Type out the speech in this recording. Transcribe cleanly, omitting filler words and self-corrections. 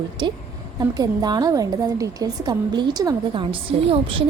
പോയിട്ട് നമുക്ക് എന്താണോ വേണ്ടത് അത് ഡീറ്റെയിൽസ് കംപ്ലീറ്റ് നമുക്ക് കാണിച്ചു തരും. ഈ ഓപ്ഷൻ.